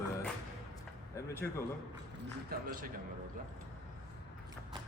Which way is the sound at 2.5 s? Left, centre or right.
Right.